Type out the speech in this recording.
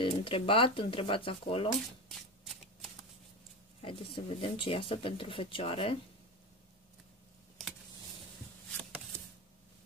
Întrebat, întrebați acolo. Haideți să vedem ce iasă pentru fecioare.